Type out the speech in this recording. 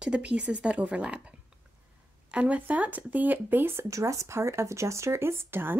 To the pieces that overlap. And with that, the base dress part of Jestr is done.